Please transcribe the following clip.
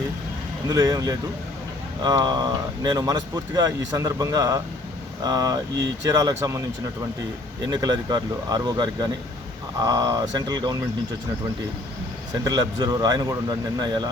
ఇందులో ఏం లేదు. నేను మనస్ఫూర్తిగా ఈ సందర్భంగా ఈ చీరాలకు సంబంధించినటువంటి ఎన్నికల అధికారులు ఆర్ఓ గారికి కానీ, ఆ సెంట్రల్ గవర్నమెంట్ నుంచి వచ్చినటువంటి సెంట్రల్ అబ్జర్వర్ ఆయన కూడా ఉన్నాడు నిన్న ఎలా.